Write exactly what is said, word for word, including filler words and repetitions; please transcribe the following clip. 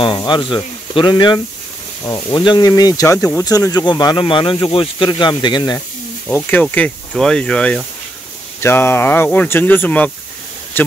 어, 알았어요. 그러면 어, 원장님이 저한테 오천 원 주고 만 원, 만 원 주고 그렇게 하면 되겠네. 오케이, 오케이. 좋아요, 좋아요. 자, 오늘 정 교수 막.